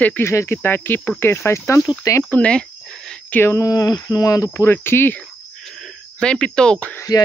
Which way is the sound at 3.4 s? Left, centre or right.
Left.